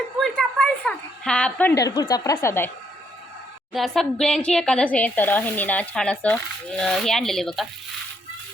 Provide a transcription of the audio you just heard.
हा पंढरपूरचा प्रसाद आहे. तर सगळ्यांची एकादशी आहे, तर ह्यांनी ना छान असं हे आणलेलं आहे बघा.